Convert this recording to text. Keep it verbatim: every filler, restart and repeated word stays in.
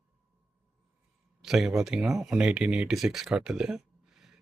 So இங்கே பார்த்தீங்கன்னா one eighteen eighty six காட்டுது.